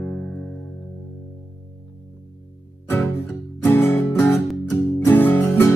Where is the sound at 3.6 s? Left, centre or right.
Centre.